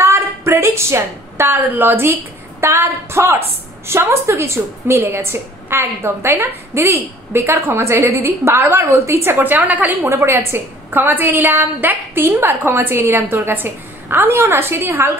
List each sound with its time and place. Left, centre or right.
0.0 s a sound: right
1.6 s a woman's voice: right
10.1 s a woman's voice: right